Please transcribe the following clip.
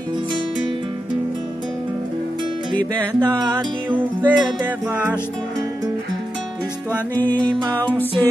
Liberdade, o verde é vasto, isto anima um ser.